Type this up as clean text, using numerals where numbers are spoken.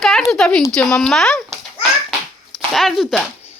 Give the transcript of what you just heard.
কার জুতা পিনছো মাম্মা? কার জুতা?